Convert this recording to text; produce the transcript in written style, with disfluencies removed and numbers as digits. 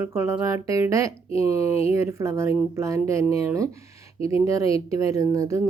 കൊളറാട്ടയുടെ ഈ ഒരു flowering plant തന്നെയാണ്. ഇതിന്റെ റേറ്റ് വരുന്നത്.